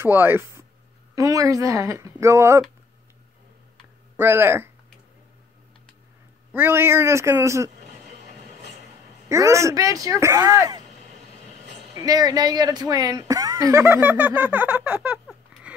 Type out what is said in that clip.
Wife. Where's that? Go up. Right there. Really? You're just gonna... Run, bitch, you're fucked! There, now you got a twin.